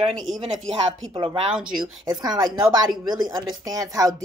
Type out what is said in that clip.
Journey, even if you have people around you, it's kind of like nobody really understands how